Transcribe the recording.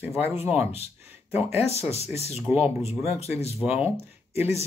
Tem vários nomes. Então, esses glóbulos brancos, eles vão, eles